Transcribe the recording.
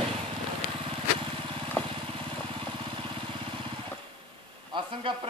Аз съм ga.